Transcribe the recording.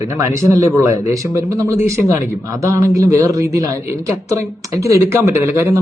പിന്നെ മനുഷ്യനല്ലേ പിള്ളേ, ദേഷ്യം വരുമ്പോൾ നമ്മൾ ദേഷ്യം കാണിക്കും. അതാണെങ്കിലും വേറെ രീതിയിലാണ്. എനിക്കത് എടുക്കാൻ പറ്റുന്നില്ല. കാര്യം.